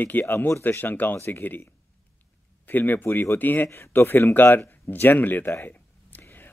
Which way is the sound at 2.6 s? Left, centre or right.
Left.